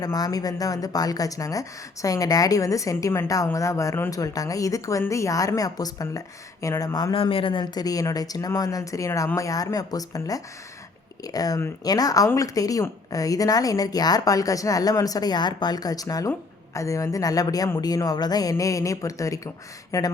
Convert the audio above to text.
மாமி வந்து தான் வந்து பால் காய்ச்சினாங்க. ஸோ எங்கள் டேடி வந்து சென்டிமெண்ட்டாக அவங்க தான் வரணும்னு சொல்லிட்டாங்க. இதுக்கு வந்து யாருமே அப்போஸ் பண்ணல. என்னோடய மாமனார் இருந்தாலும் சரி, என்னோடய சின்னம்மா இருந்தாலும் சரி, என்னோடய அம்மா யாருமே அப்போஸ் பண்ணல. ஏன்னா அவங்களுக்கு தெரியும் இதனால் என்ன இருக்குது, யார் பால் காய்ச்சினா நல்ல மனசோட யார் பால் காய்ச்சினாலும் அது வந்து நல்லபடியாக முடியணும், அவ்வளோதான் என்னைய பொறுத்த வரைக்கும். என்னோடய.